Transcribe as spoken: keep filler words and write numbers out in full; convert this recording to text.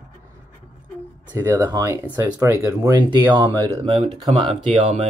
to the other height, and so it's very good. And we're in D R mode at the moment. To come out of D R mode,